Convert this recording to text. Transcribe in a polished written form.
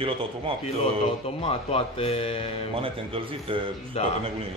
Pilot automat, Pilot automat, toate manete încălzite, toate nebunile.